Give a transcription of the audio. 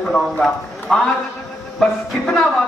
सुनाऊंगा। आज बस कितना।